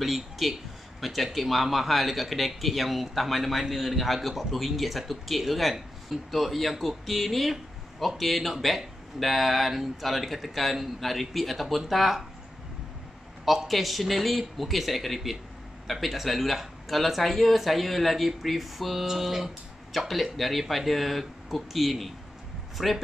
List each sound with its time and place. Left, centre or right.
0.0 s speech: centre
13.5 s speech: centre